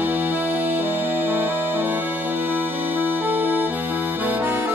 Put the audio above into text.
(no speech)